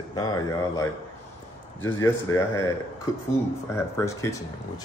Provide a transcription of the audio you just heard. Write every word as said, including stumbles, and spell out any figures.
Nah, y'all, like, just yesterday I had cooked food. I had Fresh Kitchen, which